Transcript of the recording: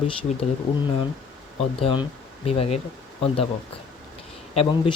বিশ্ববিদ্যালয়ের উন্নয়ন অধ্যয়ন বিভাগের অধ্যাপক এবং।